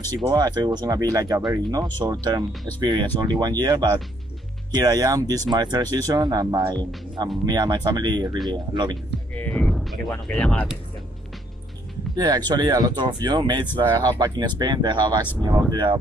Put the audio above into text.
FC Goa, I thought it was gonna be like a very short-term experience, only 1 year, but here I am. This is my third season, and me and my family really loving it. Que bueno, que llama la atención. Yeah, actually, a lot of mates that I have back in Spain, they have asked me about the